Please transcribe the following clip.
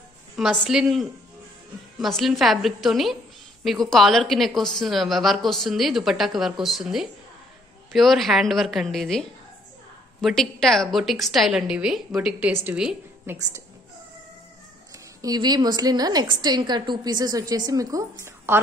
Muslin ఫ్యాబ్రిక్తోని మీకు కాలర్కి neck వస్తుంది, work వస్తుంది, దుపట్టాకి వర్క్ వస్తుంది. Pure hand work అండి ఇది. బొటిక్ స్టైల్ అండి ఇవి, బొటిక్ టేస్ట్ ఇవి. నెక్స్ట్ ఇవి ముస్లిన్. నెక్స్ట్ ఇంకా 2 పీసెస్ వచ్చేసి మీకు.